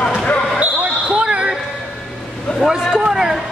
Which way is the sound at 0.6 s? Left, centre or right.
Centre.